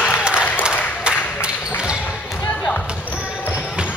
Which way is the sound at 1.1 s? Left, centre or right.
Right.